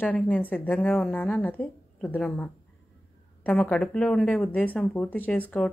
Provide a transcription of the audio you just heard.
నేను సిద్ధంగా ఉన్నాను అన్నది రుద్రమ్మ. తమ కడుపులో ఉండే ఉద్దేశం పూర్తి చేసుకోవటం.